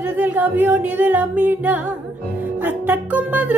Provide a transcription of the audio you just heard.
Del gavión y de la mina, hasta comadre.